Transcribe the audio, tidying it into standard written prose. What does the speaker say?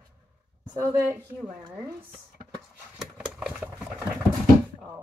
so that he learns. Oh.